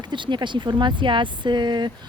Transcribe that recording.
Faktycznie jakaś informacja z